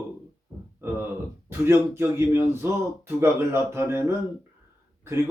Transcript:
두령격이면서 두각을 나타내는, 그리고.